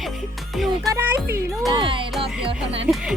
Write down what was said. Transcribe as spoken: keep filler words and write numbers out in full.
หนูก็ได้สี่ลูก ได้รอบเดียวเท่านั้น